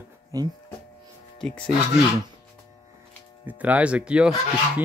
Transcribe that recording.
Hein? O que que vocês dizem? De trás aqui, ó,